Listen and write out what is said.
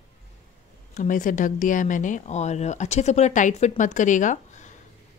मैं इसे ढक दिया है मैंने, और अच्छे से पूरा टाइट फिट मत करिएगा।